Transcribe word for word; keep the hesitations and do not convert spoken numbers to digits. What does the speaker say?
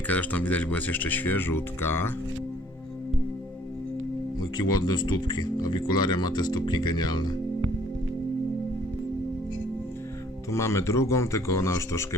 Zresztą widać, bo jest jeszcze świeżutka. Jakie ładne stópki. Avicularia ma te stópki genialne. Tu mamy drugą, tylko ona już troszkę